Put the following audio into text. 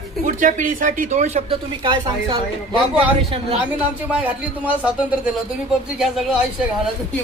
पुढच्या पिढीसाठी दोन शब्द तुम्ही काय सांगसाल? बाबू, आम्ही आमची माय घातली, तुम्हाला स्वातंत्र्य दिलं, तुम्ही पबजी घ्या, सगळं आयुष्य घाला तुम्ही.